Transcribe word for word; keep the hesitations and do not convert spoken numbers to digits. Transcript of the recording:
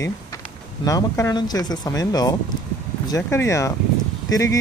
నామకరణం చేసే సమయంలో జెకర్యా తిరిగి.